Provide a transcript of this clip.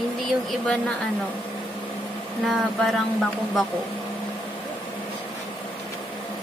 Hindi yung iba na ano, na parang bako-bako.